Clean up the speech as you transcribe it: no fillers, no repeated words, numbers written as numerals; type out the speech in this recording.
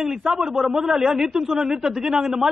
எங்களுக்கு சாப்பாடு போற முதலாளியா? நிறுத்துன்னு சொன்ன நிறுத்தத்துக்கு நாங்க இந்த.